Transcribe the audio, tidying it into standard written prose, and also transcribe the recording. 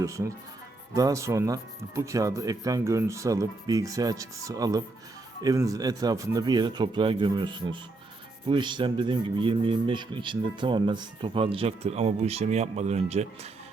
Daha sonra bu kağıdı ekran görüntüsü alıp bilgisayar çıktısı alıp evinizin etrafında bir yere toprağa gömüyorsunuz. Bu işlem dediğim gibi 20-25 gün içinde tamamen sizi toparlayacaktır. Ama bu işlemi yapmadan önce